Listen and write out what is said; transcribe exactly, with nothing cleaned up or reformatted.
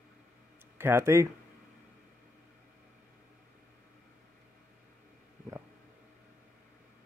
Kathy? No.